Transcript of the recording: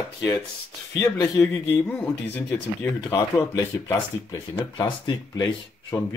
Hat jetzt 4 Bleche gegeben und die sind jetzt im Dehydrator. Bleche, Plastikbleche, ne? Plastikblech schon